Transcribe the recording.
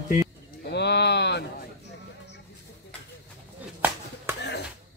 Come on.